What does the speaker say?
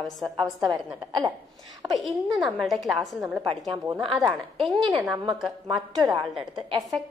അവസ്ഥ വരുന്നുണ്ട്, അല്ലേ? അപ്പോൾ ഇന്ന് നമ്മളുടെ ക്ലാസ്സിൽ നമ്മൾ പഠിക്കാൻ പോകുന്ന അതാണ്, എങ്ങനെ നമുക്ക് മറ്റൊരാളുടെ അടുത്ത്.